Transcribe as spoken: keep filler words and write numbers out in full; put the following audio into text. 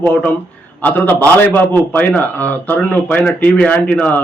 పోవటం, ఆ తర్వాత బాలయ్య బాబు పైన, ఆ, తరుణ్ పైన టీవీ యాంటీనా.